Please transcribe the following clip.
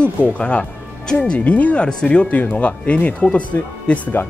港から順次リニューアルするよというのが ANA 唐突ですが。